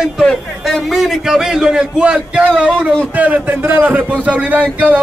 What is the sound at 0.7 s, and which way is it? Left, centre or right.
A man's voice, centre.